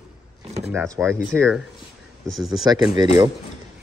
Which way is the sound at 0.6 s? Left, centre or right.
Centre.